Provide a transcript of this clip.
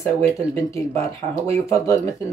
سويت لبنتي البارحة. هو يفضل مثل.